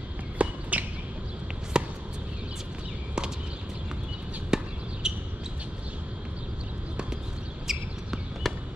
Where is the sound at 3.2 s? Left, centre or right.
Centre.